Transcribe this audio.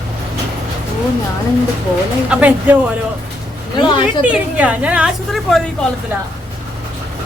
ഓ, ഞാനെന്ത് പോലെ. അപ്പൊ എന്റെ ഓരോ നീ വീട്ടിൽ ഇരിക്കാ. ഞാൻ ആശുപത്രി പോയത് ഈ കോലത്തിലാ.